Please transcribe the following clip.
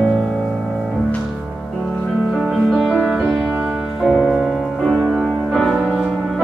(no speech)